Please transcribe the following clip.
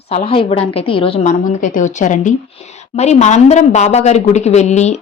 సలహా ఇవ్వడానికైతే ఈరోజు మన ముందుకైతే వచ్చారండి. మరి మనందరం బాబాగారి గుడికి వెళ్ళి